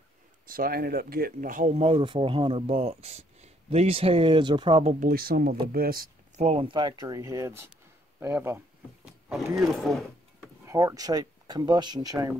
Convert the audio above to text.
So I ended up getting the whole motor for $100. These heads are probably some of the best flowing factory heads. They have a beautiful heart-shaped combustion chamber.